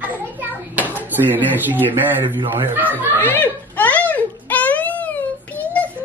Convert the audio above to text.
See, and then she get mad if you don't help her.